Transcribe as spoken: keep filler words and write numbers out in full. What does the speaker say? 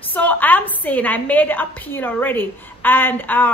So I'm saying I made the appeal already, and um,